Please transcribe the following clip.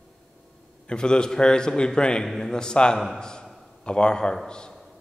And for those prayers that we bring in the silence of our hearts.